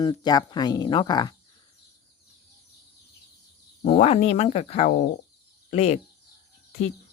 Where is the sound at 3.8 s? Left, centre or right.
Left.